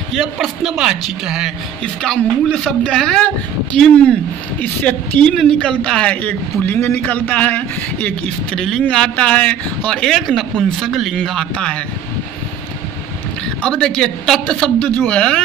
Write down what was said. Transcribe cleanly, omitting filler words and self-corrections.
ये प्रश्नवाचक है। इसका मूल शब्द है किम। इससे तीन निकलता है, एक पुल्लिंग निकलता है, एक स्त्रीलिंग आता है और एक नपुंसक लिंग आता है। अब देखिए तत् शब्द जो है।